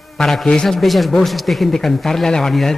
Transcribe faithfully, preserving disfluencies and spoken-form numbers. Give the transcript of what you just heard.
Para que esas bellas voces dejen de cantarle a la vanidad.